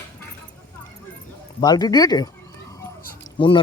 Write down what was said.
বালতি দিয়েছে মুন্না।